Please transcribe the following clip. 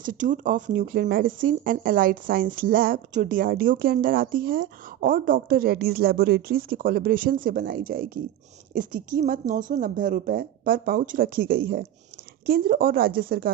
Institute of Nuclear Medicine and Allied Science Lab, जो DRDO के under आती है, और डॉक्टर रेड्डीज लेबोरेटरीज के कोलेब्रेशन से बनाई जाएगी। इसकी कीमत 990 रुपये पर पाउच रखी गई है। केंद्र और राज्य सरकार।